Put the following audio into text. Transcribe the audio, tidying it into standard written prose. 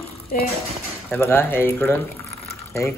हे बघा, हे इकडून हे.